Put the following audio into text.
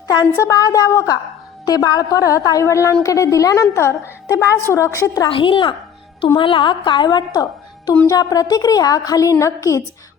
त्यांचं बाळ द्यावं का? ते बाळ परत आईवडिलांकडे दिल्यानंतर ते बाळ सुरक्षित राहील ना? तुम्हाला काय वाटतं? तुमच्या प्रतिक्रिया खाली नक्कीच.